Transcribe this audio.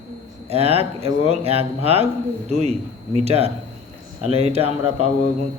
1 এবং 1 ভাগ 2 মিটার। তাহলে এটা আমরা পাবো। এবং